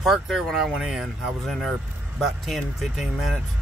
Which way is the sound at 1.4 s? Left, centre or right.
Centre.